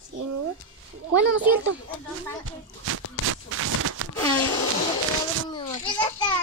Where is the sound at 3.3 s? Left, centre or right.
Right.